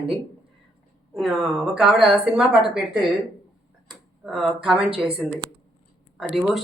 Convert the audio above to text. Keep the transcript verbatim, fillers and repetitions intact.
అండి. ఒక ఆవిడ సినిమా పాట పెడితే కామెంట్ చేసింది, ఆ డివోషన్.